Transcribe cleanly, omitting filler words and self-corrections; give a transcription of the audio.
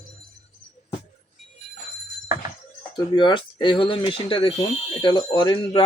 তো ভিউয়ার্স, এই হলো মেশিনটা দেখুন, এটা হলো অরিন।